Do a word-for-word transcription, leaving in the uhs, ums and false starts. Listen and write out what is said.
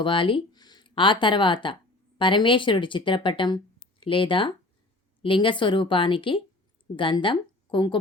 ఆ తర్వాత పరమేశ్వరుడి చిత్రపటం లేదా లింగ స్వరూపానికి గంధం, కుంకుమ.